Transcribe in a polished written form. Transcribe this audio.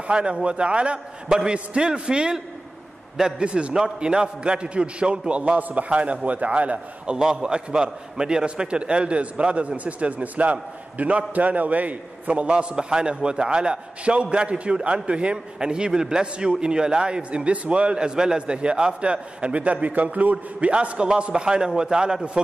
Subhanahu wa ta'ala, but we still feel that this is not enough gratitude shown to Allah subhanahu wa ta'ala. Allahu Akbar. My dear respected elders, brothers and sisters in Islam, do not turn away from Allah subhanahu wa ta'ala. Show gratitude unto Him and He will bless you in your lives in this world as well as the hereafter. And with that we conclude. We ask Allah subhanahu wa ta'ala to forgive.